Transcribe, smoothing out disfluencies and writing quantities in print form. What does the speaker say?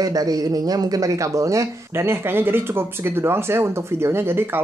Dari ininya, mungkin dari kabelnya. Dan ya kayaknya jadi cukup segitu doang sih ya untuk videonya. Jadi kalau